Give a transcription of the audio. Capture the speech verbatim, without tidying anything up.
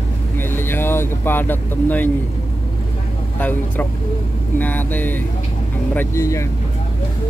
ថ្ងៃលិចហើយកប៉ាល់ដឹកទំនិញទៅស្រុកណាទេអាមេរិកនេះយ៉ាង។